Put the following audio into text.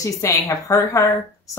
She's saying have hurt her.